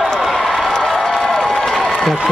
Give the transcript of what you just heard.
Tak.